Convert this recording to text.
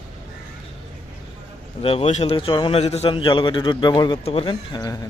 যারা বরিশাল থেকে চরমোনাই যেতে চান ঝালকাঠি রুট ব্যবহার করতে পারেন।